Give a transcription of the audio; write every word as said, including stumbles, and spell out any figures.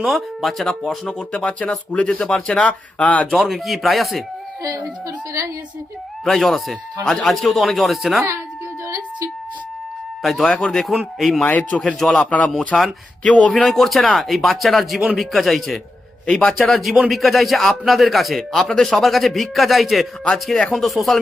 বাচ্চাটা পড়াশোনা করতে পারছে না, স্কুলে যেতে পারছে না। আহ, জ্বর কি প্রায় আসে? হ্যাঁ, জ্বর প্রায় এসে। প্রায় জ্বর আসে। আজ আজকেও তো অনেক জ্বর এসছে না? হ্যাঁ, আজকেও জ্বর এসছে। তাই দয়া করে দেখুন, এই মায়ের চোখের জল আপনারা মোছান। কেউ অভিনয় করছে না, এই বাচ্চাটার জীবন ভিক্ষা চাইছে, এই বাচ্চাটার জীবন ভিক্ষা চাইছে আপনাদের কাছে, আপনাদের সবার কাছে ভিক্ষা চাইছে। আজকে এখন তো সোশ্যাল।